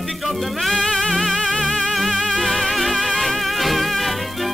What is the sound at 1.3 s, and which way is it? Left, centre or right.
Music, centre.